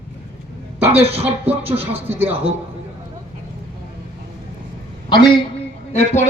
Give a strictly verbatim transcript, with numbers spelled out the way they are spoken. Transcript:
তাদের সর্বোচ্চ শাস্তি দেওয়া হোক। আমি এরপরে।